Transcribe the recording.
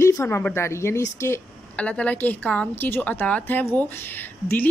फरमाबरदारी, यानी इसके अल्लाह ताला के अहकाम की जो अतात है वो दिली।